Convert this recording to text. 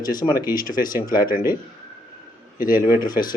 వచ్చేసి మనకి east facing flat అండి. ఇది ఎలివేటర్.